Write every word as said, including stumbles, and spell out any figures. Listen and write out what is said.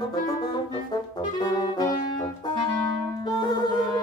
(no speech)